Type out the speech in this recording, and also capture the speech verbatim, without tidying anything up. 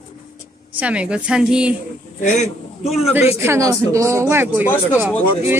下面有个餐厅，这里看到了很多外国游客，因为。